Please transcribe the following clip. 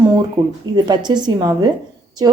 மோர்கூழ். இது பச்சரிசி மாவு.